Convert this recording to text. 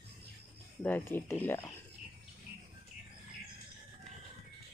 ഇതാക്കിയിട്ടില്ല.